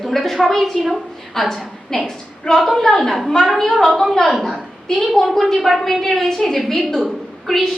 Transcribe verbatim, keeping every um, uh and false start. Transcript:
তোমরা তো সবাই চিনো। আচ্ছা, নেক্সট রতনলাল নাথ, মাননীয় রতনলাল নাথ, তিনি কোন কোন ডিপার্টমেন্টে রয়েছে? যে বিদ্যুৎ, কৃষি।